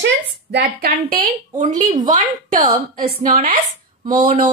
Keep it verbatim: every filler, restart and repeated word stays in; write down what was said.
That contain only one term is known as mono.